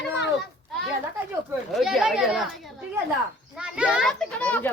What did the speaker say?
गेला काय जोकर? हो, गेला, गेला. कुठे गेला? गेला.